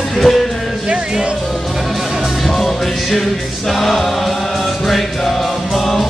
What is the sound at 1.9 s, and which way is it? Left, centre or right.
Music, centre.